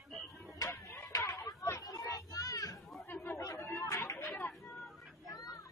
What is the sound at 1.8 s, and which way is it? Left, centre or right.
Children playing, left.